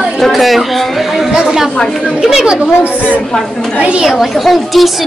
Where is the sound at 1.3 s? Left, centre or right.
Centre.